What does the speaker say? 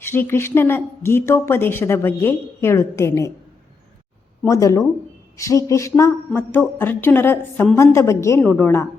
ಶ್ರೀಕೃಷ್ಣನ ಗೀತೋಪದೇಶದ ಬಗ್ಗೆ ಹೇಳುತ್ತೇನೆ. ಮೊದಲು ಶ್ರೀಕೃಷ್ಣ ಮತ್ತು ಅರ್ಜುನರ ಸಂಬಂಧ ಬಗ್ಗೆ ನೋಡೋಣ.